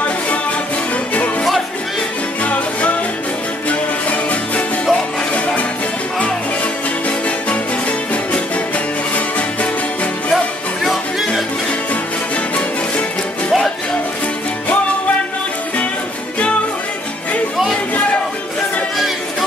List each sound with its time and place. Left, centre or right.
2.4 s music: left
7.1 s music: left
10.3 s music: centre